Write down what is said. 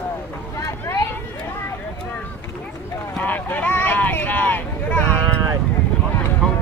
Good eye, good eye, good eye. Good eye.